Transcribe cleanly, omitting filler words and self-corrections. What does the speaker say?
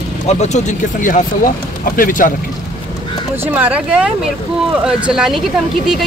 और बच्चों जिनके संग ये हादसा हुआ, अपने विचार रखें। मुझे मारा गया है, मेरे को जलाने की धमकी दी गई।